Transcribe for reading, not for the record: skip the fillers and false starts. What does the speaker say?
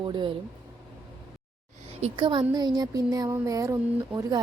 ഓടി വരും. ഇക്ക വന്നു കഴിഞ്ഞാൽ പിന്നെ അവൻ വേറൊന്നും ഒരു.